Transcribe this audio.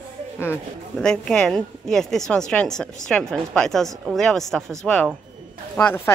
But then again, yes, this one strengthens, but it does all the other stuff as well. I like the fact.